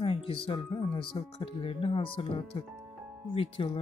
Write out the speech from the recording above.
En güzel ve en özel karelerini hazırladık. Bu videolar.